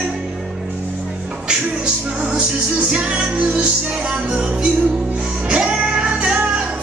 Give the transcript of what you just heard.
Christmas is the time to say I love you. And